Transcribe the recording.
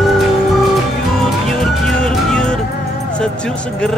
Pure, pure, pure, pure. Sejuk, seger.